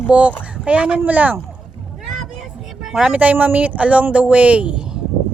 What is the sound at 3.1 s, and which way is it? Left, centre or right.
Speech, right.